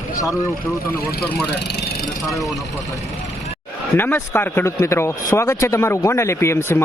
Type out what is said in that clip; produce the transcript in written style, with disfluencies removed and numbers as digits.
સારું એવું ખેડૂતોને વળતર મળે અને સારો એવો નફો થાય. નમસ્કાર ખેડૂત મિત્રો, સ્વાગત છે તમારું ગોંડલ એપીએમસીમાં.